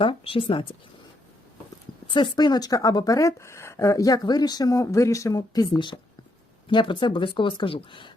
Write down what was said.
16. Це спиночка або перед, як вирішимо, вирішимо пізніше. Я про це обов'язково скажу.